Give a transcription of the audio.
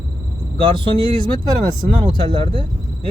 Garsoniyer hizmet veremezsin lan otellerde.